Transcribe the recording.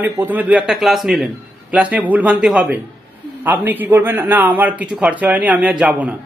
আপনি প্রথমে দু একটা ক্লাস নিলেন, ক্লাস নিয়ে ভুলভ্রান্তি হবে, আপনি কি করবেন, না আমার কিছু খরচা হয়নি আমি আর যাব না।